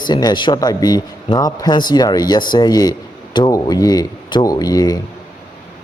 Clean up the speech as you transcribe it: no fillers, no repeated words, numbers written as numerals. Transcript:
စစ်နဲ့ရှော့တိုက်ပြီးငါးဖမ်းဆီးတာတွေရပ်စဲရေးတို့အရေးတို့အရေး။